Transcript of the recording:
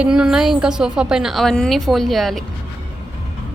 ఎన్ని ఉన్నాయి ఇంకా సోఫా పైన, అవన్నీ ఫోల్డ్ చేయాలి.